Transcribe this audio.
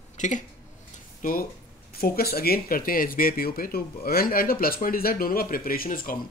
ठीक है, तो फोकस अगेन करते हैं SBI PO पे। तो and the plus point is that दोनों का preparation is common.